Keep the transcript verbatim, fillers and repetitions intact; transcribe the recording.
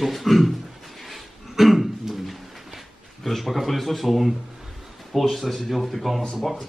Короче, пока пылесосил, он полчаса сидел, втыкал на собаку.